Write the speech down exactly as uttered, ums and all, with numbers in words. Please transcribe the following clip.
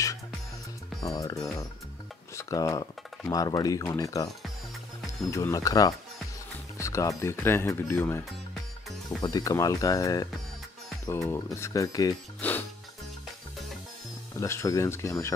और इसका मारवाड़ी होने का जो नखरा इसका आप देख रहे हैं वीडियो में, वो बहुत ही कमाल का है। तो इस करके लस्ट फ्रेगरेंस की हमेशा।